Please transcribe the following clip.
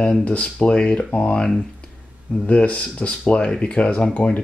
Displayed on this display because I'm going to